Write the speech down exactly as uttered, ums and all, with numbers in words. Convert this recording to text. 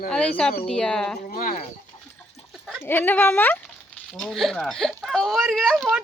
அதை சாப்பிட்டியா? என்னவாமா? ஒரு கிலோ.